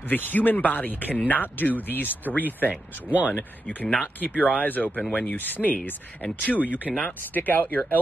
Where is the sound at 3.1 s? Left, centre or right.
Right.